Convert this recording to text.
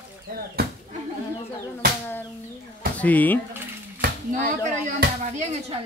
A nosotros nos van a dar un hijo. Sí. No, pero yo andaba bien hecha.